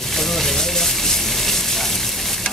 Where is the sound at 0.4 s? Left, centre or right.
Centre.